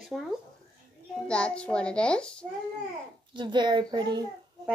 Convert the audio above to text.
Swirl. That's what it is. It's very pretty.